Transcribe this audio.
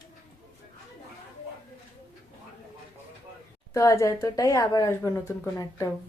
তো আজ এতটাই, আবার আসবো নতুন কোনো একটা।